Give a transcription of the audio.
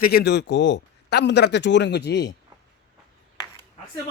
대견도 있고 딴 분들한테 좋은 거지.